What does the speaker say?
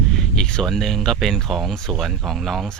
อีกสวนหนึ่งก็เป็นของสวนของน้อง